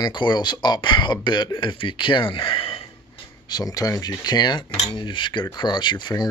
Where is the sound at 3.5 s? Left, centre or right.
Left.